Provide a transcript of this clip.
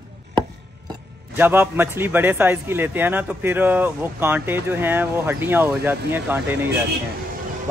जब आप मछली बड़े साइज़ की लेते हैं ना तो फिर वो कांटे जो हैं वो हड्डियां हो जाती हैं, कांटे नहीं रहते हैं।